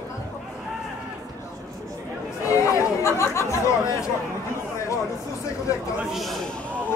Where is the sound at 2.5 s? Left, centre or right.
Left.